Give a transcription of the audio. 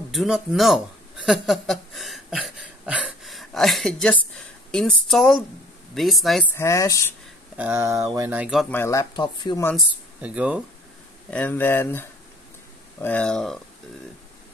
Do not know. I just installed this NiceHash when I got my laptop few months ago, and then, well,